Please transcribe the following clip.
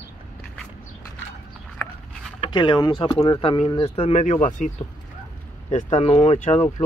Que le vamos a poner también, este es medio vasito. Esta no he echado flor.